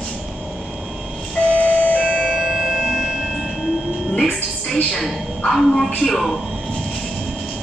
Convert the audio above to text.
Next station, Ang Mo Kio.